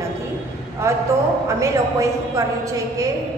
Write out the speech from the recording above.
નથી. તો અમે લોકોએ શું કર્યું છે કે